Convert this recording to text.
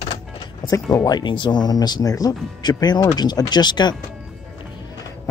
I think the Lightning's the only one I'm missing there. Look, Japan Origins. I just got.